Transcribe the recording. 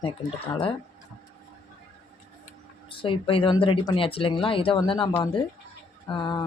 நெக்குன்றதுனால. So இப்போ இதை வந்து ரெடி பண்ணியாச்சு இல்லைங்களா? இதை வந்து நம்ம வந்து